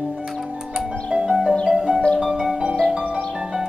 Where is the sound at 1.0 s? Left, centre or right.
Centre.